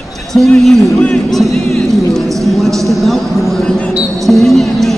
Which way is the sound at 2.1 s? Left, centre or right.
Centre.